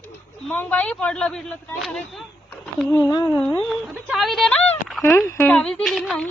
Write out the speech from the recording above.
मग बाई, पडलं बिडलं तर काय करायचं? अबे, चावी दे ना. चावी दिली नाही.